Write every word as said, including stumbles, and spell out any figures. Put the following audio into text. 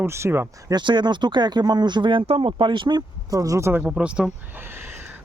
Uczciwa. Jeszcze jedną sztukę, jak ją mam już wyjętą, odpalisz mi? To odrzucę tak po prostu.